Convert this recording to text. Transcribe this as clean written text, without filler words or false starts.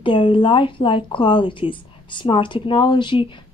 Their lifelike qualities, smart technology.